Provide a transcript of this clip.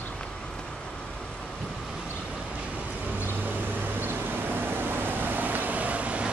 (no speech)